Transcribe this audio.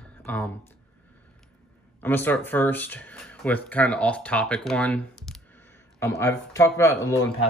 I'm gonna start first with kind of off-topic one. I've talked about it a little in past.